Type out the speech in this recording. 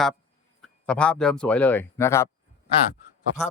ครับ สภาพเดิมสวยเลยนะครับ สภาพ